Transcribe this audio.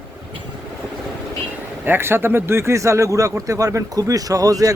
একসাথে আপনি 2 কেজি চালের গুঁড়া করতে পারবেন খুবই সহজে।